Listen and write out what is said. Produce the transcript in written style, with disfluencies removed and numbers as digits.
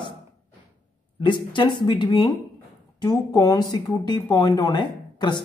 Distance between two consecutive point on a crest.